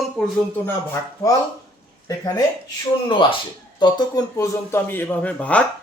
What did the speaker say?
পর্যন্ত না ভাগফল এখানে শূন্য আসে ততক্ষণ পর্যন্ত আমি এভাবে ভাগ।